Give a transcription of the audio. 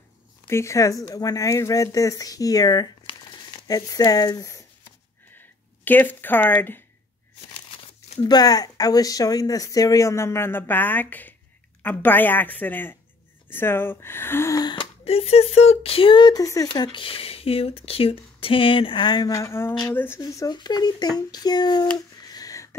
Because when I read this here, it says gift card, but I was showing the serial number on the back by accident. So this is so cute. This is a cute, cute tin. Oh, this is so pretty. Thank you.